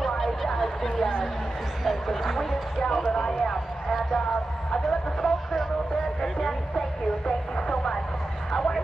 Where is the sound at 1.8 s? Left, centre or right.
Centre.